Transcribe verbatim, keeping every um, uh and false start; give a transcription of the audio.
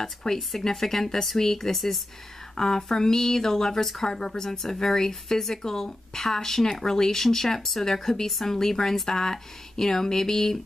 That's quite significant this week. This is, uh, for me, the Lovers card represents a very physical, passionate relationship. So there could be some Librans that, you know, maybe